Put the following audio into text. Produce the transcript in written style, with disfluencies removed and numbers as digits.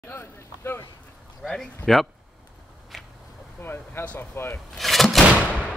Do it. Ready? Yep. I'll put my house on fire.